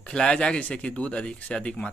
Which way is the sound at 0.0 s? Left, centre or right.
Centre.